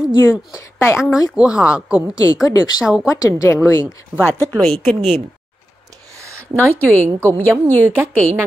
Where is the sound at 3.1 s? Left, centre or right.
Left.